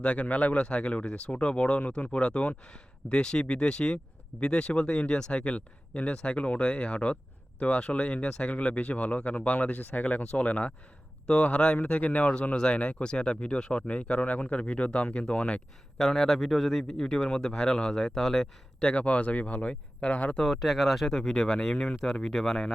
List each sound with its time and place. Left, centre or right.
0.0 s speech: left
16.0 s speech: centre
18.8 s speech: left
20.4 s speech: centre
21.1 s speech: centre